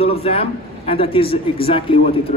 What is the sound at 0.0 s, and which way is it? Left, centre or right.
A man's voice, left.